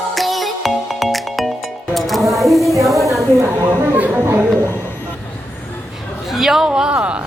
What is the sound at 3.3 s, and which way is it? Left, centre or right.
Speech, right.